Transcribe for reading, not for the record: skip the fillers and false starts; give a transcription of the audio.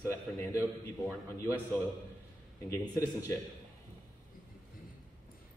So that Fernando could be born on U.S. soil and gain citizenship.